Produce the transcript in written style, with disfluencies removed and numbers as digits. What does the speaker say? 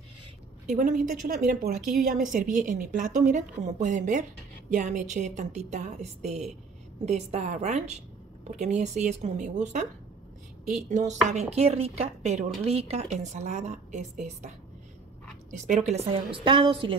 Y bueno, mi gente chula, miren, por aquí yo ya me serví en mi plato, miren, como pueden ver, ya me eché tantita de esta ranch, porque a mí así es como me gusta. Y no saben qué rica, pero rica ensalada es esta. Espero que les haya gustado. Si les